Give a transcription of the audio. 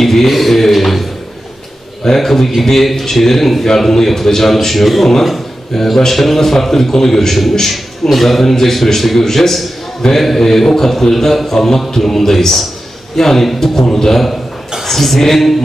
Gibi, ayakkabı gibi şeylerin yardımı yapılacağını düşünüyordum ama başkanımla farklı bir konu görüşülmüş. Bunu da önümüzdeki süreçte göreceğiz ve o katkıları da almak durumundayız. Yani bu konuda sizlerin